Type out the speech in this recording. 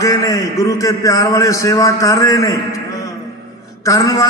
گئے نیں، گرو کے پیار والے سیوا کر رہے نیں، کرن والے۔